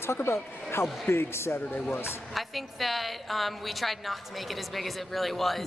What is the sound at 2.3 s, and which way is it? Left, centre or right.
A woman's voice, centre.